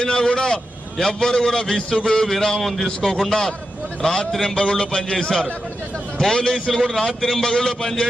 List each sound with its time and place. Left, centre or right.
0.0 s a man's voice: centre
6.1 s a man's voice: centre